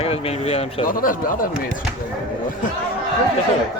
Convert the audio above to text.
Też mieliby jeden przerwy. No to też by, a też by mieli trzy.